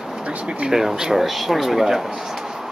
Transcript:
Are you speaking Okay, I'm sorry. English? Are you speaking Japanese?